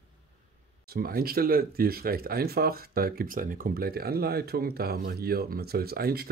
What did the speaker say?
Zum Einstellen, die ist recht einfach, da gibt es eine komplette Anleitung. Da haben wir hier, man soll es einstellen.